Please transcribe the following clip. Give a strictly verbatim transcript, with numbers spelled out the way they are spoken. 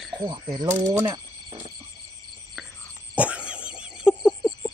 โอ้เป็นโลเนี่ย